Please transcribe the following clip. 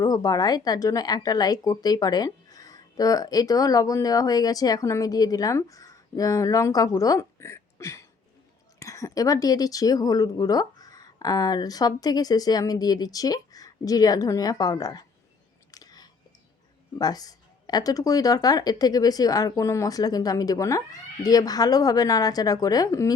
বাড়ায়, তার জন্য একটা লাইক করতেই পারেন। তো এই তো লবণ দেওয়া হয়ে গেছে, এখন আমি দিয়ে দিলাম লঙ্কা গুঁড়ো। এবার দিয়ে দিচ্ছি হলুদ গুঁড়ো, আর সব থেকে শেষে আমি দিয়ে দিচ্ছি জিরা ধনিয়া পাউডার। বাস, এতটুকুই দরকার, এর থেকে বেশি আর কোনো মশলা কিন্তু আমি দেবো না। দিয়ে ভালোভাবে নাড়াচাড়া করে।